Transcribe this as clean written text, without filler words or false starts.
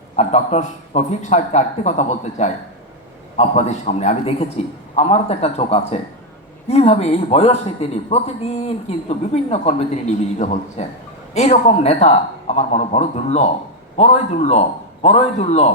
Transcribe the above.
আর doctor Shafiq সাহেবকে আরেকটি কথা বলতে চাই আপনাদের সামনে। আমি দেখেছি, আমারও তো একটা চোখ আছে, কিভাবে এই বয়সে তিনি প্রতিদিন কিন্তু বিভিন্ন কর্মে তিনি নিবেদিত হচ্ছেন। এইরকম নেতা আমার মনে বড় দুর্লভ, বড়ই দুর্লভ, বড়ই দুর্লভ।